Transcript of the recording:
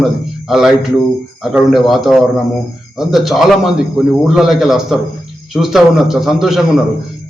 ఉన్నది. ఆ లైట్లు, అక్కడ ఉండే వాతావరణము అంతా చాలామంది కొన్ని ఊర్లలోకి వెళ్ళి వస్తారు, చూస్తూ ఉన్నారు, చాలా సంతోషంగా ఉన్నారు.